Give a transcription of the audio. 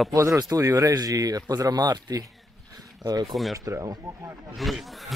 Pozdrav studiju, režiji, pozdrav Marti. Kom još trebamo?